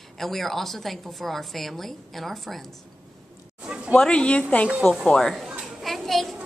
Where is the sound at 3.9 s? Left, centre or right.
Centre.